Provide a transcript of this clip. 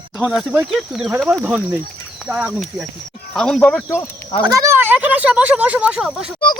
ধন আছে ভাই কি তোদের ভাই আবার ধন নেই। যাই আগুন কি আসি, আগুন পাবে তো আগুন। দাদু, এখানে এসে বসো বসো বসো বসো।